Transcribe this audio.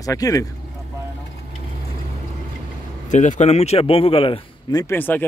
Isso aqui, nego? Você tá ficando muito é bom, viu, galera? Nem pensar que